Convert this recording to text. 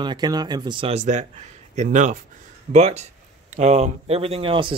I cannot emphasize that enough. But everything else is